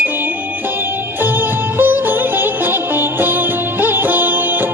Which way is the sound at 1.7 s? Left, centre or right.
Right.